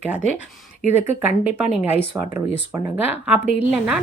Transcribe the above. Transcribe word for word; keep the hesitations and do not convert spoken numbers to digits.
இதுக்கு கண்டிப்பாக நீங்கள் ice water use பண்ணுங்கள். அப்படி இல்லைன்னா.